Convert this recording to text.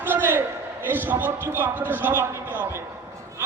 আপনাদের এই শপথটুকু আপনাদের সবার নিতে হবে।